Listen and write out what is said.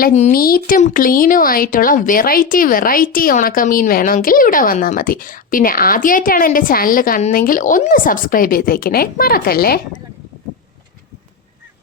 നീറ്റും ക്ലീനും ആയിട്ടുള്ള variety variety ഉണക്കമീൻ വേണമെങ്കിൽ ഇവിടെ വന്നാൽ മതി. പിന്നെ ആദ്യമായിട്ടാണ് എന്റെ ചാനൽ കാണുന്നതെങ്കിൽ ഒന്ന് സബ്സ്ക്രൈബ് ചെയ്തേക്കണേ, മറക്കല്ലേ.